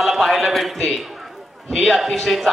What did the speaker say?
पाहायला भेटते, ही अतिशय.